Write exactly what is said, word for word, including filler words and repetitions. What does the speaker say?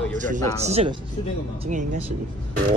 有点大。是这个，是这个吗？这个应该是。